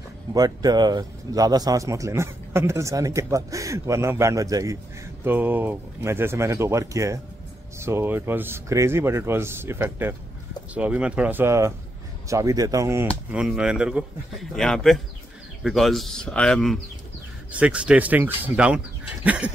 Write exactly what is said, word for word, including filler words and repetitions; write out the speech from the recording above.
But ज़्यादा सांस मत लेना अंदर जाने के बाद, वरना बैंड बज जाएगी। तो मैं जैसे मैंने दो बार किया है, so it was crazy but it was effective. So अभी मैं थोड़ा सा चाबी देता हूँ नरेंद्र को यहाँ पे, because I am six tastings down.